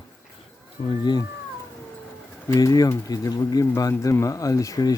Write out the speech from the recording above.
Bugün veriyorum ki de bugün Bandırma alışveriş.